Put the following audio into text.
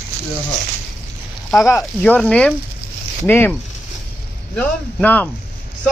Aga, your name? Name. Naam. Naam.